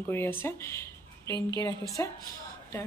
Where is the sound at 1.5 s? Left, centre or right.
Centre.